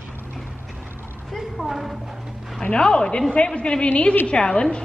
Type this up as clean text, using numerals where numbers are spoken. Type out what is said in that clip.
This is hard. I know, I didn't say it was going to be an easy challenge.